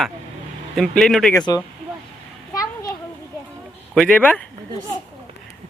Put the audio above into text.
তুমি প্লেন উঠে গেছো? কই যাইবা?